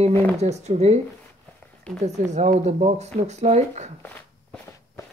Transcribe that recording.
Came in just today. This is how the box looks like.